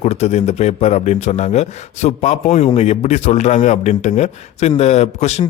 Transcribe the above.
கொடுத்தது இந்த பேப்பர் அப்படின்னு சொன்னாங்க. ஸோ பார்ப்போம் இவங்க எப்படி சொல்கிறாங்க அப்படின்ட்டுங்க. ஸோ இந்த கொஸ்டின்.